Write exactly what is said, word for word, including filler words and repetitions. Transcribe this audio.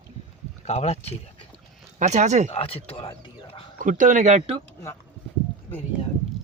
কামড়াচ্ছি দেখ। আছে আছে। আছে তলার দিকে, দাঁড়া। খুঁড়তে হবে নাকি একটু? না, বেরিয়ে যাবে।